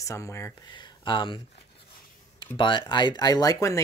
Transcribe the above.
Somewhere. But I like when they